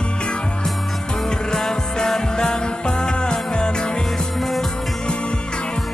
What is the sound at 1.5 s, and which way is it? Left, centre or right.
Music, centre.